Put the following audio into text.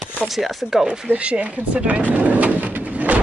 Obviously that's the goal for this year, considering.